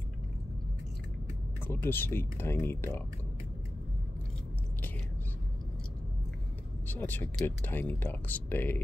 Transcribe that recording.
Go to sleep, tiny dog. Yes. Such a good tiny dog stay.